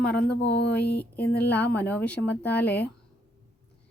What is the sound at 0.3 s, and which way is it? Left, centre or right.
Speech, left.